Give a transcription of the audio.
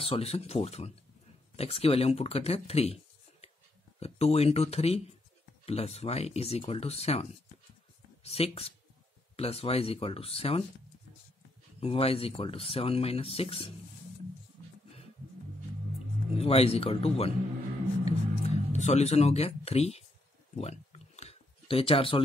Solution fourth one, तो x की value हम पुट करते हैं 3, तो 2 into 3 plus y is equal to 7, 6 plus y is equal to 7, y is equal to 7 minus 6, y is equal to 1। तो solution हो गया 3 1। तो ये चार सॉल्यूशन।